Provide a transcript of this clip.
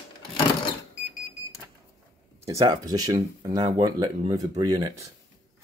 It's out of position and now won't let you remove the Brew unit.